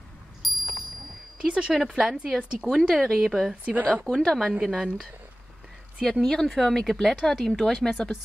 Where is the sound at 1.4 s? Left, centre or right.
Centre.